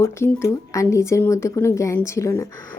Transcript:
ওর কিন্তু আর নিজের মধ্যে কোনো জ্ঞান ছিল না।